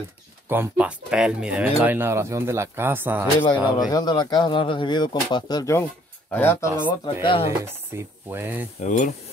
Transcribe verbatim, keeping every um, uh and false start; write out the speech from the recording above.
Con pastel, mire, ven la inauguración de la casa. Sí, la inauguración de la casa nos ha recibido con pastel, John. Allá está la otra caja. Sí, pues. Seguro.